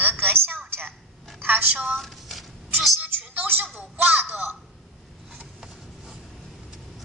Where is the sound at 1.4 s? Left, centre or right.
Right.